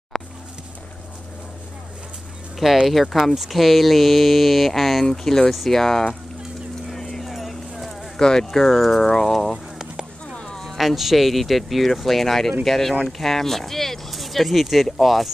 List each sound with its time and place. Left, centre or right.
0.1 s a sound: centre
2.9 s speech: centre
6.9 s clip-clop: centre
8.2 s speech: centre
8.6 s speech: centre
9.0 s speech: centre
10.2 s a sound: centre
10.8 s speech: centre